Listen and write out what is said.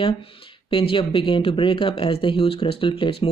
Pangaea began to break up as the huge crustal plates moved.